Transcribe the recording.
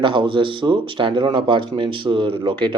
Houses, standalone apartments locate.